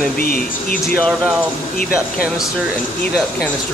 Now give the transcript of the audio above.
Going to be EGR valve, evap canister, and evap canister.